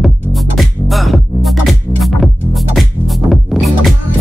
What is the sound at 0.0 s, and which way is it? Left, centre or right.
Music, centre.